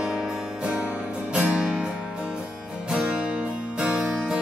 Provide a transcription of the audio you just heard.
(no speech)